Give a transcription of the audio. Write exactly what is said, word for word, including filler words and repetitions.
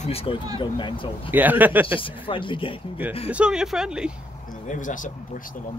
We scored, we go mental. Yeah. It's just a friendly game. Yeah. It's only a friendly. Yeah, there was us up in Bristol on.